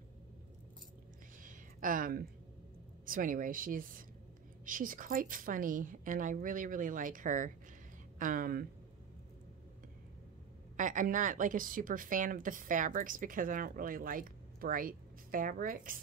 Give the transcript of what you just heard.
So anyway, she's quite funny, and I really, really like her. I'm not like a super fan of the fabrics because I don't really like bright fabrics.